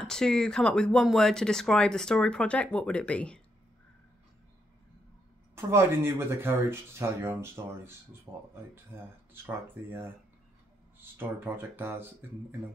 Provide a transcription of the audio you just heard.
To come up with one word to describe the Story Project, what would it be? Providing you with the courage to tell your own stories is what I'd describe the Story Project as in a